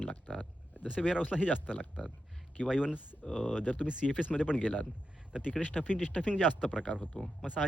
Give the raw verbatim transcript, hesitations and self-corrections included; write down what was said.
लागतात, जसे वेअरहाऊसलाही जास्त लागतात किंवा इवन जर तुम्ही सी एफ एसमध्ये पण गेलात तर तिकडे स्टफिंग डिस्टफिंग जास्त प्रकार होतो. मग साहजिक.